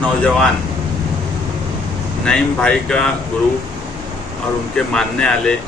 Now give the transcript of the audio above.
नौजवान नईम भाई का ग्रुप और उनके मानने वाले।